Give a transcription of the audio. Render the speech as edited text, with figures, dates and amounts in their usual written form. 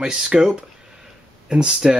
My scope instead.